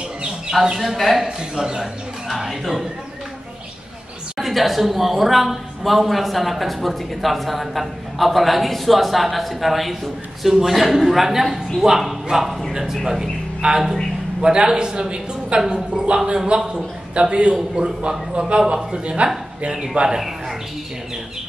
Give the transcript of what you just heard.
Harusnya kayak kedua-duanya. Nah, itu. Tidak semua orang mau melaksanakan seperti kita laksanakan. Apalagi suasana sekarang itu semuanya ukurannya uang, waktu dan sebagainya. Nah, itu. Padahal Islam itu bukan mengukur uang dengan waktu, tapi ukur waktu dengan ibadah. Nah, ya.